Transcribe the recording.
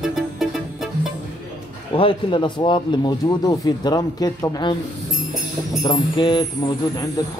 وهاي كل الأصوات اللي موجودة. وفي drum kit، طبعا drum kit موجود عندك.